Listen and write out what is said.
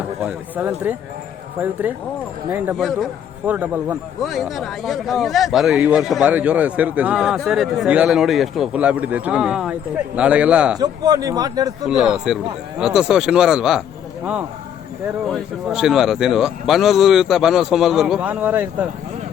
7353922411. ಬಾರಿ ಈ ವರ್ಷ ಭಾರಿ ಜೋರ ಸೇರುತ್ತೆ ಅನ್ಸುತ್ತೆ. ಹಾಂ, ಸೇರೈತೆ. ಈಗಾಗಲೇ ನೋಡಿ ಎಷ್ಟು ಫುಲ್ ಆಗ್ಬಿಟ್ಟಿದೆ ಹೆಚ್ಚು ಕಮ್ಮಿ. ಹಾಂ, ಆಯ್ತು ಆಯ್ತು. ನಾಳೆಗೆಲ್ಲ ಫುಲ್ ಸೇರ್ಬಿಡುತ್ತೆ. ರಥೋತ್ಸವ ಶನಿವಾರ ಅಲ್ವಾ? ಹಾಂ, ತೇರು ಶನಿವಾರ. ಶನಿವಾರ ತೇರು. ಭಾನುವಾರದವರೆಗೂ ಇರುತ್ತಾ? ಭಾನುವಾರ ಸೋಮವಾರದವರೆಗೂ? ಭಾನುವಾರ ಇರ್ತವೆ.